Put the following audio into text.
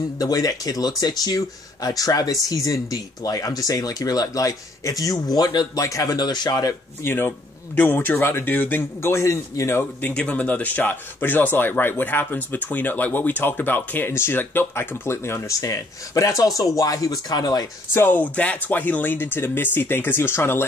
The way that kid looks at you, Travis, he's in deep. Like, I'm just saying, like, you realize, like, if you want to, like, have another shot at, you know, doing what you're about to do, then go ahead and, you know, then give him another shot. But he's also like, right, what happens between, like, what we talked about can't, and she's like, nope, I completely understand. But that's also why he was kind of like, so that's why he leaned into the Misty thing, because he was trying to let